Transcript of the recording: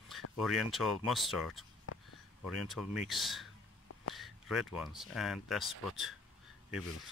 Oriental mustard, Oriental mix, red ones, and that's what it will.